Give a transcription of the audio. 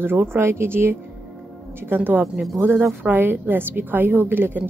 ज़रूर ट्राई कीजिए। चिकन तो आपने बहुत ज़्यादा फ्राई रेसिपी खाई होगी, लेकिन।